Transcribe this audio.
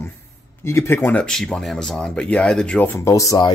You can pick one up cheap on Amazon, but yeah, I had to drill from both sides.